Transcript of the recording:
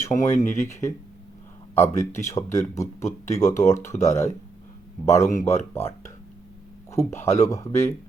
সময়ের নিরিখে আবৃত্তি শব্দের ব্যুৎপত্তিগত অর্থ দাঁড়ায় বারংবার পাঠ। খুব ভালোভাবে।